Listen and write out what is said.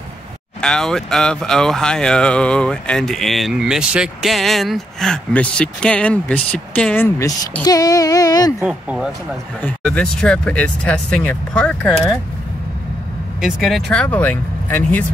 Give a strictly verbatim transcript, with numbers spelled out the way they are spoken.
Out of Ohio and in Michigan, Michigan, Michigan, Michigan. Oh, that's a nice break. So this trip is testing if Parker is good at traveling, and he's